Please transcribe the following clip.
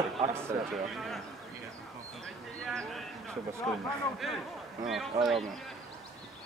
Axel tror jag. Så bara skorna. Ja, jag med.